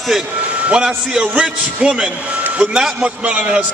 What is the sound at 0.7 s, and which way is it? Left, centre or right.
A man's voice, centre.